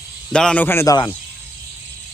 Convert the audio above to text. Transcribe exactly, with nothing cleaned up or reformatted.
দাঁড়ান, ওখানে দাঁড়ান।